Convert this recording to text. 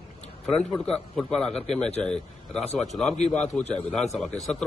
Front foot पर आकर के मैं चाहे राज्यसभा चुनाव की बात हो, चाहे विधानसभा के सत्र।